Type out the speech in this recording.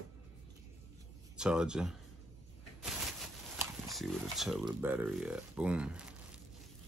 Charger. Let's see where the battery at. Boom.